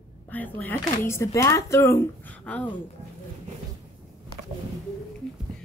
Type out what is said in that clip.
By the way, I gotta use the bathroom. Oh.